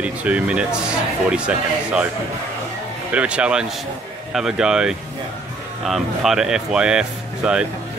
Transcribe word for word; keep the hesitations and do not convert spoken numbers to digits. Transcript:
thirty-two minutes, forty seconds. So, bit of a challenge, have a go. Um, part of F Y F, so.